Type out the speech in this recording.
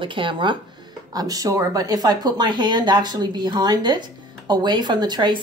The camera, I'm sure, but if I put my hand actually behind it, away from the tray.